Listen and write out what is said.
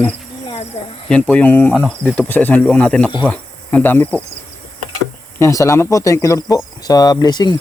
Yan po yung ano, dito po sa isang luang natin nakuha. Ang dami po. Yan, salamat po. Thank you Lord po sa blessing.